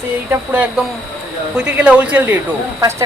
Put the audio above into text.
এইটা পুরো একদম কইতে গেলে হোলসেল রেটও 5 টাকা।